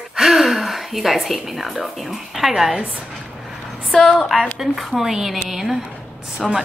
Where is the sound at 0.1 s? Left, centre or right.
Centre.